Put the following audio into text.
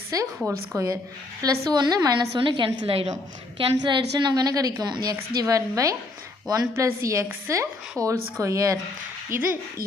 Whole square plus ஒன்று minus ஒன்று cancel ஆகிடும். கேன்சல் ஆகிடுச்சுன்னா நமக்கு என்ன கிடைக்கும்? X divide by one plus x whole square. இது.